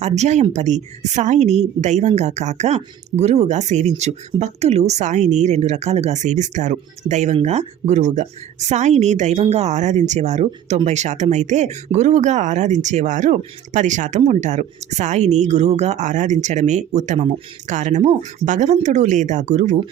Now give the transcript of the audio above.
అధ్యాయం 10. సాయిని దైవంగా కాక గురువుగా సేవించు. భక్తులు సాయిని రెండు రకాలుగా సేవిస్తారు, దైవంగా, గురువుగా. సాయిని దైవంగా ఆరాధించేవారు 90% అయితే గురువుగా ఆరాధించేవారు 10% ఉంటారు. సాయిని గురువుగా ఆరాధించడమే ఉత్తమము. కారణము, భగవంతుడు లేదా గురువు.